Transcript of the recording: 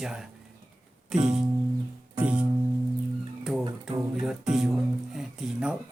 တီတီဒိုဒိုပြီးတော့တီပေါ့။အဲဒီနောက်။